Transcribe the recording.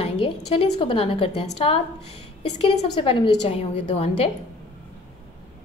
आएंगे। चलिए इसको बनाना करते हैं स्टार्ट। इसके लिए सबसे पहले मुझे चाहिए होंगे 2 अंडे।